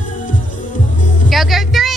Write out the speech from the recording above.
Go, go, 3.